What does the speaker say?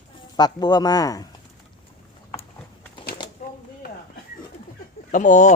ฝักบัวมา ส้มโอ